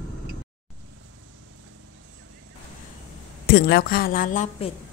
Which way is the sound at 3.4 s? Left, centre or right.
Left.